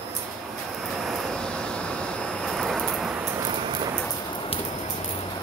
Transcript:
(no speech)